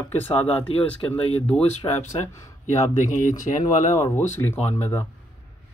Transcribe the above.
के साथ आती है और इसके अंदर ये दो स्ट्रैप्स हैं। ये आप देखें, ये चेन वाला है और वो सिलिकॉन में था।